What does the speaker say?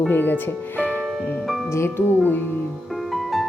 হয়ে গেছে। যেহেতু ওই।